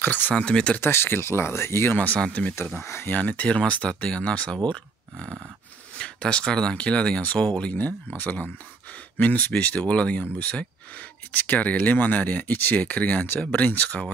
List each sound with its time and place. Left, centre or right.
0.0 s speech: left
0.4 s speech: centre
0.7 s speech: left
2.0 s speech: left
2.8 s speech: left
3.1 s speech: left
5.9 s speech: centre
8.2 s speech: left